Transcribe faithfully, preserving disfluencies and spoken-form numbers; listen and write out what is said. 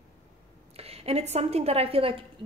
And it's something that I feel like